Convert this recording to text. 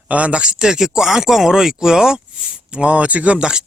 낚싯대 이렇게 꽝꽝 얼어 있고요. 지금 낚싯.